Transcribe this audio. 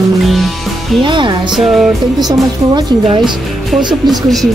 Yeah, so thank you so much for watching, guys. Also, please consider